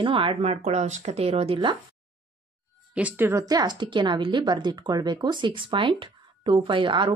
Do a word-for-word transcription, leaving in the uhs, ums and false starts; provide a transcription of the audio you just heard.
ಏನು ಆ್ಯಡ್ ಮಾಡ್ಕೊಳ್ಳೋ ಅವಶ್ಯಕತೆ ಇರೋದಿಲ್ಲ. ಎಷ್ಟಿರುತ್ತೆ ಅಷ್ಟಕ್ಕೆ ನಾವಿಲ್ಲಿ ಬರೆದಿಟ್ಕೊಳ್ಬೇಕು. Six point two five, ಆರು.